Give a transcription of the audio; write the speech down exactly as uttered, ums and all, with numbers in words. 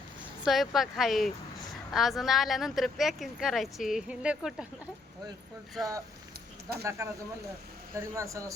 स्वयंपाक आहे अजून, आल्यानंतर पॅकिंग करायची, लय कुठं नाही. होय, कोणचा धंदा करायचा म्हणलं तरी माणसाला.